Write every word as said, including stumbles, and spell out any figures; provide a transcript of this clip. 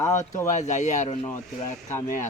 তো ভাই যাই আর ন তোরা কামে।